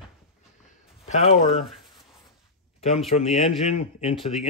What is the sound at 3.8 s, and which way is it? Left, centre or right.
Speech, centre.